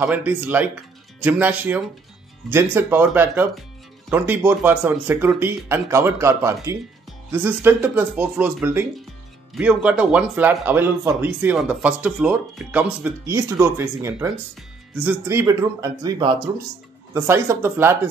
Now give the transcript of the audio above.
Amenities like gymnasium, genset power backup, 24/7 security and covered car parking. This is stilt plus 4 floors building. We have got a one flat available for resale on the first floor. It comes with east door facing entrance. This is 3 bedroom and 3 bathrooms. The size of the flat is